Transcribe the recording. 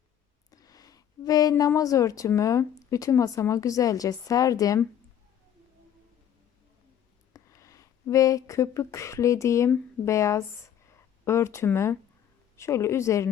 Ve namaz örtümü ütü masama güzelce serdim. Ve köpüklediğim beyaz örtümü şöyle üzerine.